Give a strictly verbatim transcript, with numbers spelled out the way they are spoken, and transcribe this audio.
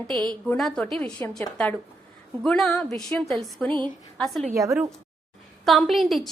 అంటే గుణతోటి విషయం చెప్తాడు. గుణ విషయం తెలుసుకుని అసలు ఎవరు కంప్లైంట్.